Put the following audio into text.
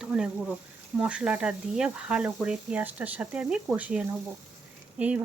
ধনে গুঁড়ো। মশলাটা দিয়ে ভালো করে পেঁয়াজটার সাথে আমি কষিয়ে নেব। এই।